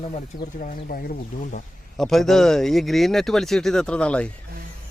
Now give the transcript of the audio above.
വലിച്ചു പറിച്ച് കളയാണെങ്കിൽ ഭയങ്കര ബുദ്ധിമുട്ടാണ്. അപ്പോൾ ഇത് ഈ ഗ്രീൻ നെറ്റ് വലിച്ചു കിട്ടിയത് എത്ര നാളായി?